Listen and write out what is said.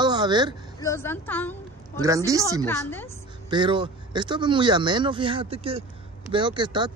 A ver. Los downtown. Grandísimos. Grandes. Pero esto es muy ameno, fíjate que veo que está.